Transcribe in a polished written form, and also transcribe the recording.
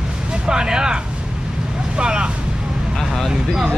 100尔啦，100啦。啊好，你的意思。